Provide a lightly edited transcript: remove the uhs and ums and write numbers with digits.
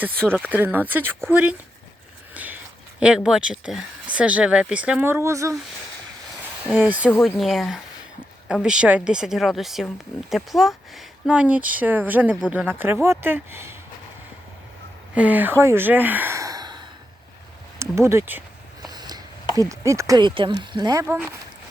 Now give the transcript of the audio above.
40-13 в корінь. Як бачите, все живе після морозу. Сьогодні обіцяють 10 градусів тепла на ніч, вже не буду накривати. Хай вже будуть під відкритим небом.